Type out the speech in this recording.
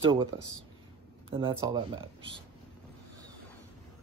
Still with us. And that's all that matters.